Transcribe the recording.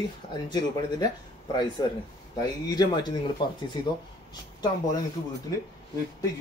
5 രൂപയാണ് ഇതിന്റെ പ്രൈസ് വരുന്നത്. ധൈര്യമായിട്ട് നിങ്ങൾ പർച്ചേസ് ചെയ്തോ. ഇഷ്ടം പോലെ നിങ്ങൾക്ക് വീട്ടിൽ ഇട്ട്.